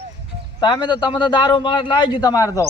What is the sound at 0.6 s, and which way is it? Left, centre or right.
A man's voice, centre.